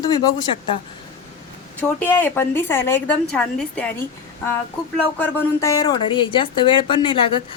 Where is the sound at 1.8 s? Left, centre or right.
Centre.